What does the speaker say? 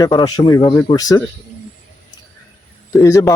করার সময় এভাবে করছে। তো এই যে।